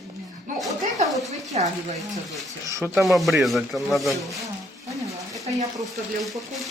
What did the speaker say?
Ну, вот это вот вытягивается, доця. Що там обрезать? Там надо. Всё, поняла. Это я просто для упаковки.